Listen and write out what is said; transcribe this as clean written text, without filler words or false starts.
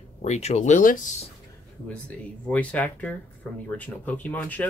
Rachel Lillis, who is a voice actor from the original Pokemon show.